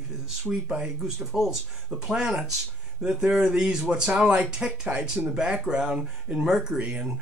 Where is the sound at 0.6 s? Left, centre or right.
Centre.